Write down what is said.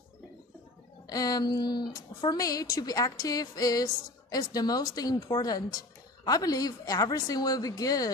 For me, to be active is the most important. I believe everything will be good.